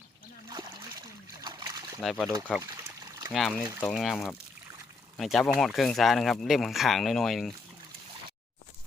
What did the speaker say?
ได้ปลาดุกครับ งามนี่ตรงงามครับ ไม่จับว่าหอดเครื่องซานะครับเล่มข้างๆหน่อยๆหนึง